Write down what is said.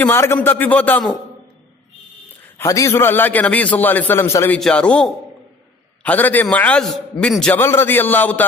మార్గం తప్పిపోతాము. హదీసులో అల్లాహ్ కే నబీ సల్లల్లాహు అలైహి వసల్లం సెలవిచ్చారు, హజరతే ముఆజ్ బిన్ జబల్ రదియల్లాహు.